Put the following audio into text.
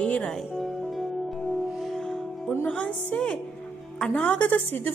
වීරයි. උන්වහන්සේ අනාගත සිදු.